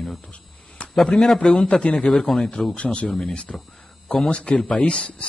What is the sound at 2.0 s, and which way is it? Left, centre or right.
Speech, left.